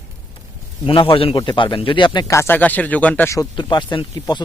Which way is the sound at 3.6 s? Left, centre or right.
Left.